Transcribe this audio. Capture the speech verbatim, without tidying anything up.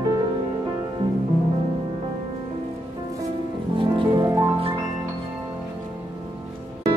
(no speech)